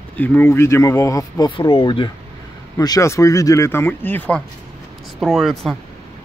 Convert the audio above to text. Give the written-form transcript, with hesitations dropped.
И мы увидим его в оффроуде. Но сейчас вы видели, там ИФА строится.